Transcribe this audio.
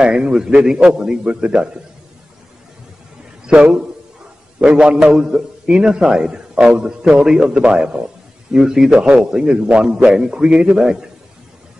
Man was living openly with the Duchess. So, when one knows the inner side of the story of the Bible, you see the whole thing as one grand creative act.